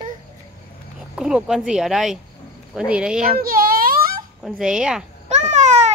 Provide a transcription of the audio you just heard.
Có một con gì ở đây? Con gì đây em? Con dế. Con dế à? Đúng rồi.